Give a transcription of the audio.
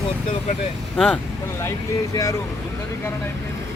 వచ్చేది ఒకటే, లైట్లు వేసారు, సుందరీకరణ అయిపోయింది.